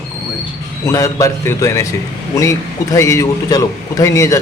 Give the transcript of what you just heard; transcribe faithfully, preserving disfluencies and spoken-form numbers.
হয়েছে। ওনার বাড়ি থেকে তো এনেছে, উনি কোথায়, এই অটো চালক কোথায় নিয়ে যাচ্ছে?